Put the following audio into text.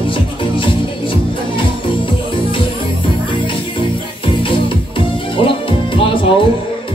好啦，下一首。